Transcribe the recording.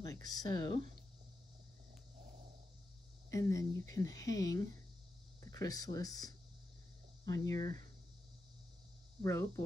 Like so. And then you can hang the chrysalis on your rope.